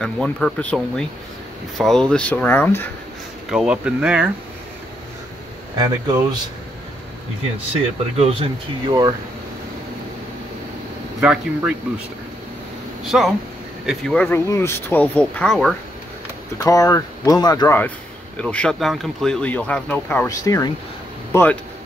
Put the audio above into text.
And one purpose only. You follow this around, go up in there, and it goes, you can't see it, but it goes into your vacuum brake booster. So if you ever lose 12 volt power, the car will not drive. It'll shut down completely. You'll have no power steering, but